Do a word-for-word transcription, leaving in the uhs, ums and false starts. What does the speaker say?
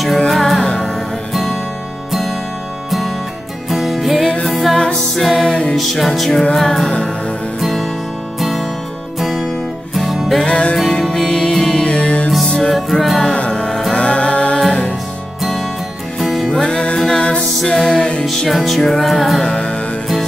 Your eyes. If I say shut your eyes, bury me in surprise. When I say shut your eyes.